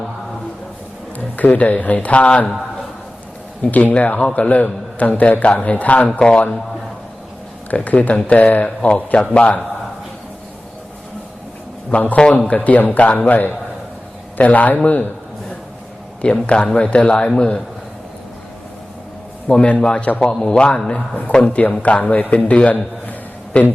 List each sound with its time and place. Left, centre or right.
1.4 s a man's voice: left
3.7 s a man's voice: left
7.7 s a man's voice: left
11.9 s a man's voice: left
16.2 s speech: left
19.5 s a man's voice: left
23.5 s speech: left